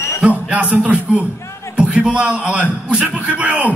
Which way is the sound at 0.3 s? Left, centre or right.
Right.